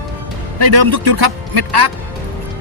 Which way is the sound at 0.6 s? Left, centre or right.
Right.